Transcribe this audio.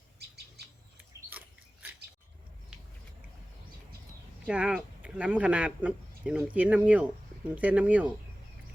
เจ้า ลำขนาด ขนมจีนน้ำเงี้ยว ขนมเส้นน้ำเงี้ยว